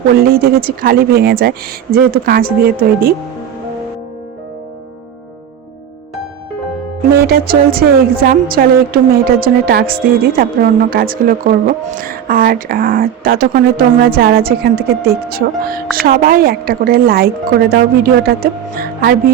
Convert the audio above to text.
পড়লেই দেখেছি খালি ভেঙে যায়, যেহেতু কাঁচ দিয়ে তৈরি। মেয়েটার চলছে এক্সাম, চলো একটু মেয়েটার জন্য টাস্ক দিয়ে দিই, তারপরে অন্য কাজগুলো করব। আর ততক্ষণে তোমরা যারা যেখান থেকে দেখছো সবাই একটা করে লাইক করে দাও ভিডিওটাতে। আর